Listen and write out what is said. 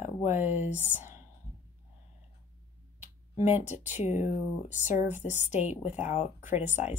Was meant to serve the state without criticizing.